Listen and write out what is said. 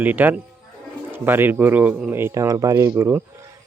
Litre. বাড়ির গরু, এটা আমার বাড়ির গরু।